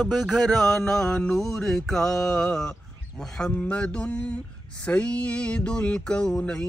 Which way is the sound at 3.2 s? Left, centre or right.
Centre.